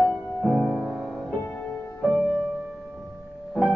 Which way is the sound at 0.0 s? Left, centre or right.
Centre.